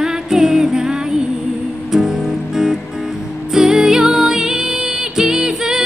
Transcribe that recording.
けない強い絆。